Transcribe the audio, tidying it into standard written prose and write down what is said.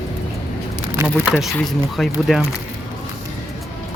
Мабуть, теж візьму, хай буде.